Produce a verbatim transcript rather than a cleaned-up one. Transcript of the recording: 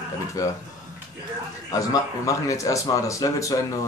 Damit wir... Also wir machen jetzt erstmal das Level zu Ende.